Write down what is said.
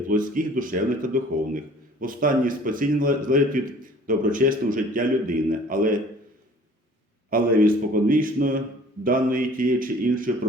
Плотських, душевних та духовних. Останнє спасіння залежить від доброчесного життя людини, але від споконвічно даної тієї чи іншої.